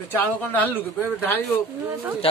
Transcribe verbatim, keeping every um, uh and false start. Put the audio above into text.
ଚାଉଳ କଣ ଢାଳିଲୁ କି? ଢାଳିବୁ।